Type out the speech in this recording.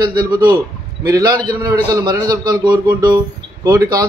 తెలుపుతూ మీరు ఇలాంటి జన్మదిన వేడుకలు మరిన్ని జరుపుకోవాలని కోరుకుంటూ కోటి.